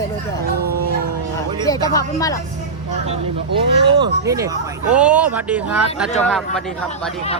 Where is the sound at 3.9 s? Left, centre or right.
Centre.